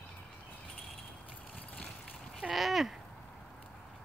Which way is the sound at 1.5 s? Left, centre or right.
Centre.